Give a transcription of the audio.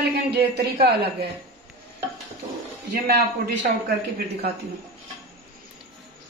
लेकिन ये तरीका अलग है। तो ये मैं आपको डिश आउट करके फिर दिखाती हूँ।